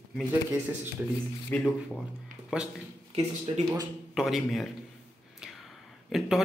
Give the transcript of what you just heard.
Major cases studies we look for. First case study was Torrey Mayer. In Torrey